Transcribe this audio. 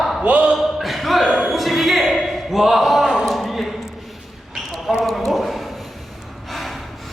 One, 둘, 52개. 와. 52개. 아, 바로 가는 거?